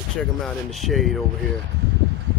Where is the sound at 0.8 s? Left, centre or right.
Centre.